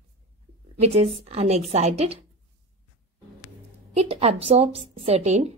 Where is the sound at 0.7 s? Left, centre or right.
Right.